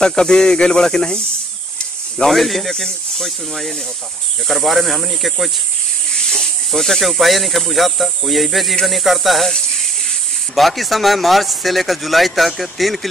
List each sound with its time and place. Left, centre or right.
0.0 s speech: centre
2.2 s speech: centre
6.1 s snake: centre
6.7 s speech: centre
10.5 s speech: centre